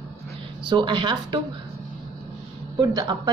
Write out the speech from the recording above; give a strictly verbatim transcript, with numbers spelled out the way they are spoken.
So I have to put the upper